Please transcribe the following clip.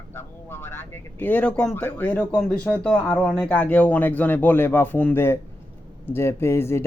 এরকম বিষয় তো আরো অনেক আগেও অনেকজনে বলে বা ফোন দেয় যে পেজ এটা।